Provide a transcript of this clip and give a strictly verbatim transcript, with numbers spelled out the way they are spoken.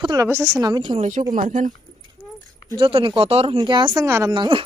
Putla basa senami thinglai suku markhan. Jotoni kotor hingke aswk aram nango.